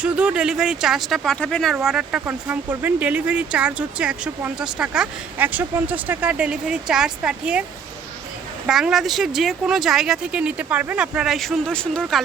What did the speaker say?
শুধু ডেলিভারি চার্জটা পাঠাবেন আর অর্ডারটা কনফার্ম করবেন। ডেলিভারি চার্জ হচ্ছে 150 টাকা। 150 টাকা ডেলিভারি চার্জ পাঠিয়ে বাংলাদেশের যে কোনো জায়গা থেকে নিতে পারবেন আপনারা এই সুন্দর সুন্দর।